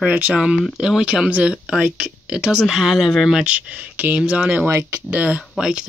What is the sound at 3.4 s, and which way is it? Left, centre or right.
Speech, centre.